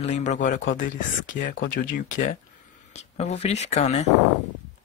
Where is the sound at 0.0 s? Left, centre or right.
Left.